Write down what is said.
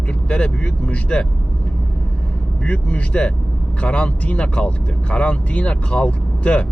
Türklere büyük müjde. Büyük müjde. Karantina kalktı. Karantina kalktı.